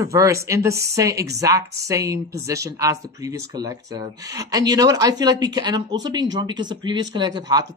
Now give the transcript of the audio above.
Reverse in the same exact same position as the previous collective. And you know what? I feel like, because, and I'm also being drawn because the previous collective had the